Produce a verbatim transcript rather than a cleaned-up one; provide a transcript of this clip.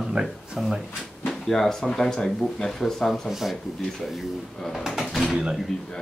Light, sunlight. Yeah, sometimes I put natural sun, sometimes I put this uh, U, uh, U V light. U V, uh,